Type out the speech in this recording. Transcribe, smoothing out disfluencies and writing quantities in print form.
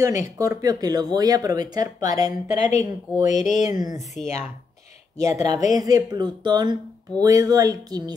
En Escorpio que lo voy a aprovechar para entrar en coherencia y a través de Plutón puedo alquimizar.